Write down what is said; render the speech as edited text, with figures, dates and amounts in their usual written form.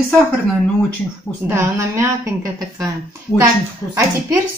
Сахарная, но очень вкусная. Да, она мягонькая такая. Очень вкусная. А теперь